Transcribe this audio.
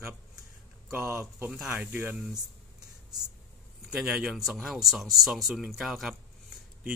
ครับ ก็ผมถ่ายเดือน กันยายน 2562 2019 ครับ